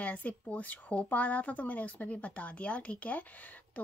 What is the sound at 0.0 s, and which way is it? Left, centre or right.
Speech, left.